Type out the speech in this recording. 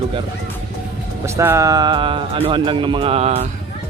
Lugar. Basta anuhan lang ng mga.